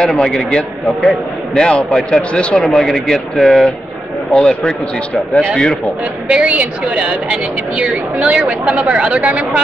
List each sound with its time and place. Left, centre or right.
0.0 s a man's voice: centre
6.2 s a woman's voice: right